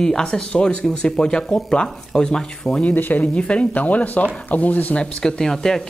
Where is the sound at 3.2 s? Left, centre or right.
Left.